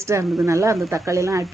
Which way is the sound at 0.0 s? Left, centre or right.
Right.